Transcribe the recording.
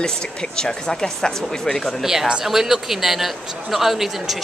Holistic picture, because I guess that's what we've really got to look at. Yes, and we're looking then at not only the nutrition.